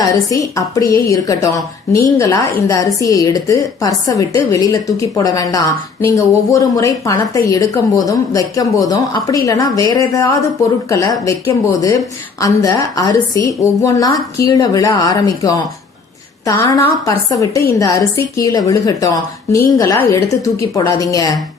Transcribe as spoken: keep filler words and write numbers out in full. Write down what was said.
அரிசி அப்படியே இருக்கட்டும். நீங்களா இந்த அரிசியை எடுத்து பர்ஸை விட்டு வெளியில தூக்கி போட வேண்டாம். நீங்க ஒவ்வொரு முறை பணத்தை எடுக்கும் போதும் வைக்கும் போதும், அப்படி இல்லைன்னா வேற ஏதாவது பொருட்களை வைக்கும் போது அந்த அரிசி ஒவ்வொன்னா கீழே விழ ஆரம்பிக்கும். தானா பர்ஸை விட்டு இந்த அரிசி கீழே விழுகட்டும். நீங்களா எடுத்து தூக்கி போடாதீங்க.